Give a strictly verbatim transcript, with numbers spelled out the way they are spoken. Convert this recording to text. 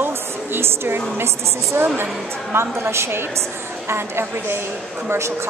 Both Eastern mysticism and mandala shapes and everyday commercial culture.